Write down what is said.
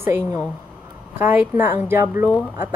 Sa inyo, kahit na ang dyablo at